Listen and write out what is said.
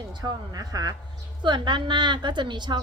1 ช่องนะคะ ส่วนด้านหน้าก็จะมีช่อง